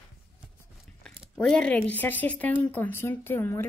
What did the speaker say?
Voy a revisar si está inconsciente o muerto.